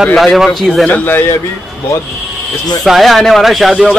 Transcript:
लाजवाब चीज है ना, चल रहा है अभी बहुत, इसमें साया आने वाला शादियों का।